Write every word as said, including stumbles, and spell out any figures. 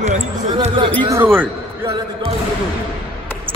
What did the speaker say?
He do the work. You gotta let the guard do the work.